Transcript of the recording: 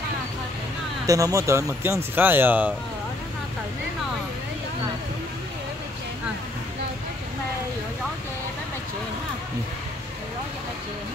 Tên nó mua tới mà kiếm gì cái à.